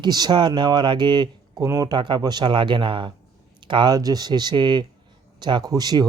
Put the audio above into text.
চিকিৎসা নেওয়ার আগে কোনো টাকা পয়সা লাগে না। কাজ শেষে যা খুশি।